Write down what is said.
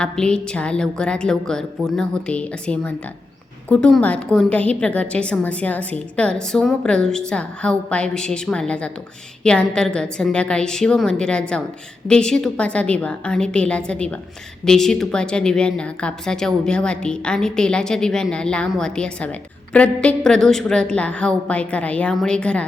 आपली इच्छा लवकरात लवकर पूर्ण होते असे म्हणतात. कुटुंबात कोणत्याही प्रकारची समस्या असेल तर सोमप्रदोषचा हा उपाय विशेष मानला जातो. या अंतर्गत संध्याकाळी शिवमंदिरात जाऊन देशी तुपाचा दिवा आणि तेलाचा दिवा, देशी तुपाच्या दिव्यांना कापसाच्या उभ्या वाती आणि तेलाच्या दिव्यांना लांब वाती असाव्यात. प्रत्येक प्रदोष व्रतला हा उपाय करा. यामुळे घरात.